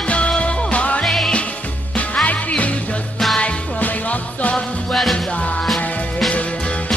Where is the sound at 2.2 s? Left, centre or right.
Left.